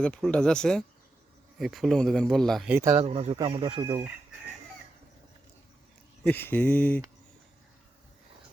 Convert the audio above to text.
যে ফুলটা যাচ্ছে, এই ফুলের মধ্যে দেন বললা এই থাকা তো না, কামড় অসুবিধা হবো। হে।